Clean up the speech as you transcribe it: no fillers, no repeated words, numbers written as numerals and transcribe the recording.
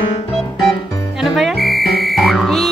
Ano ba yan?